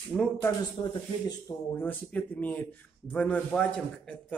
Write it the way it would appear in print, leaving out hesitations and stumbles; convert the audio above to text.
Ну, также стоит отметить, что велосипед имеет двойной батинг. Это